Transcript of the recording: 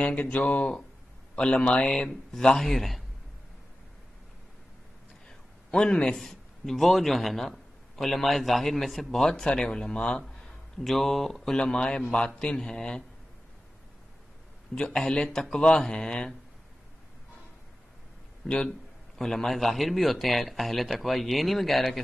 हैं कि जो उलमाए ज़ाहिर हैं उनमें वो जो है ना, उलमाए ज़ाहिर में से बहुत सारे उलमा जो उलमाए बातिन हैं, जो अहले तकवा हैं, जो उलमाए ज़ाहिर भी होते हैं अहले तकवा, ये नहीं मैं कह रहा कि।